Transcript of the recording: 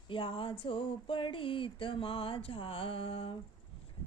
या झोपडीत माझ्या.